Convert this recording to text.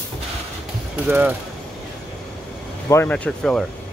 Through the volumetric filler.